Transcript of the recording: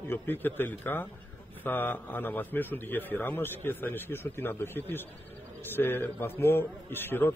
Οι οποίοι και τελικά θα αναβαθμίσουν τη γέφυρά μας και θα ενισχύσουν την αντοχή της σε βαθμό ισχυρότερο.